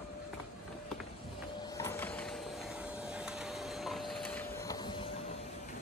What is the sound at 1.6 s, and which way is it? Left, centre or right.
Vacuum cleaner, centre.